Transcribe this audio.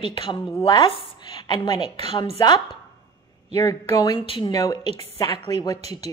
Become less, and when it comes up, you're going to know exactly what to do.